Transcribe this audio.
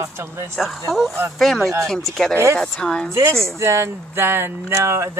The whole family came together at that time. This, too. Then no.